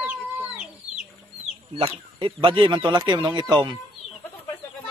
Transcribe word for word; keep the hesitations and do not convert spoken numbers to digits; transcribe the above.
Lak, it, baji man tong laki man tong itom. Patong pa sa.